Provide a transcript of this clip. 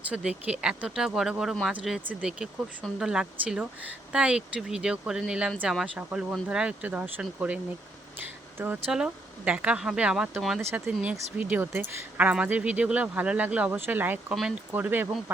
দেখে এতটা বড় বড় মাছ রয়েছে, দেখে খুব সুন্দর লাগছিল, তাই একটু ভিডিও করে নিলাম যে আমার সকল বন্ধুরা একটু দর্শন করে নিক। তো চলো, দেখা হবে আবার তোমাদের সাথে নেক্সট ভিডিওতে। আর আমাদের ভিডিওগুলো ভালো লাগলে অবশ্যই লাইক কমেন্ট করবে এবং।